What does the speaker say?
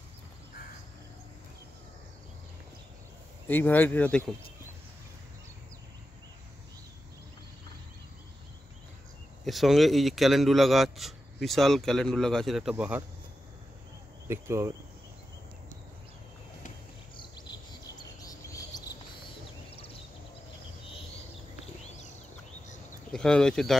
এই ভ্যারাইটিটা দেখুন, এর সঙ্গে এই যে ক্যালেন্ডুলা গাছ, বিশাল ক্যালেন্ডুলা গাছের একটা বাহার দেখতে পাবেন। এখানে রয়েছে।